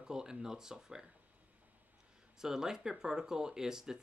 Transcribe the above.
And node software. So the Livepeer protocol is the